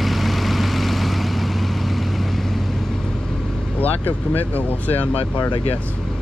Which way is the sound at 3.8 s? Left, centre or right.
Left.